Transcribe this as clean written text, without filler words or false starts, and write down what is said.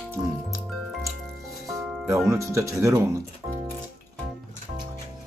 야, 오늘 진짜 제대로 먹는다.